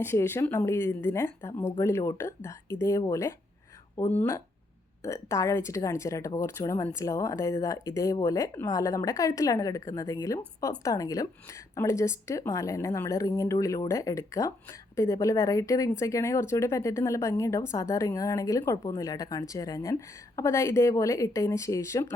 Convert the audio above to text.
ശേഷം നമ്മൾ ഇതിനെ മുകളിലോട്ട് ഇതേപോലെ ഒന്ന് താഴെ വെച്ചിട്ട് കാണിച്ചു തരാം കേട്ടോ. അപ്പോൾ കുറച്ചുകൂടെ മനസ്സിലാവും. അതായത് ഇതേപോലെ മാല നമ്മുടെ കഴുത്തിലാണ് കിടക്കുന്നതെങ്കിലും പുറത്താണെങ്കിലും നമ്മൾ ജസ്റ്റ് മാല തന്നെ നമ്മുടെ റിങ്ങിന്റെ ഉള്ളിലൂടെ എടുക്കുക. അപ്പോൾ ഇതേപോലെ വെറൈറ്റി റിങ്സ് ഒക്കെ ആണെങ്കിൽ കുറച്ചുകൂടി പറ്റിയിട്ട് നല്ല ഭംഗിയുണ്ടാവും. സാധാ റിങ് ആണെങ്കിലും കുഴപ്പമൊന്നുമില്ല കേട്ടോ, കാണിച്ചു തരാം ഞാൻ. അപ്പോൾ അതാ ഇതേപോലെ ഇട്ടതിന് ശേഷം.